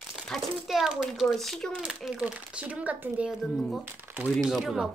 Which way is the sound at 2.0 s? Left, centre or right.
Centre.